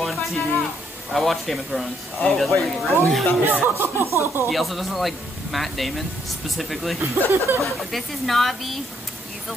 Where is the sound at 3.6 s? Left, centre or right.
Right.